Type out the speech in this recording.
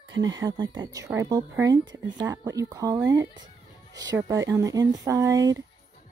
Kind of have like that tribal print. Is that what you call it? Sherpa on the inside.